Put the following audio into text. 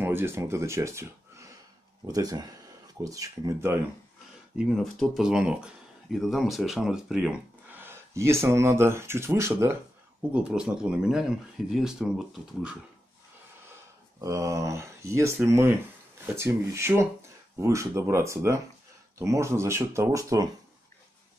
Воздействуем вот этой частью, вот этим косточкой мы давим именно в тот позвонок. И тогда мы совершаем этот прием. Если нам надо чуть выше, да, угол просто наклона меняем и действуем вот тут выше. Если мы хотим еще выше добраться, да, то можно за счет того, что